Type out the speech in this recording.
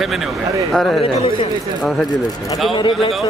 6 महीने हो गए। अरे, कॉन्ग्रेचुलेशन। गाँव।